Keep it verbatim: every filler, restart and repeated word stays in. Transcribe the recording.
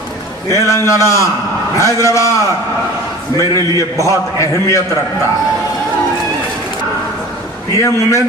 तेलंगाना, हैदराबाद मेरे लिए बहुत अहमियत रखता है। ये मोमेंट।